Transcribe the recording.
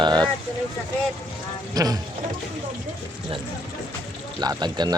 Yan. Latag ka na.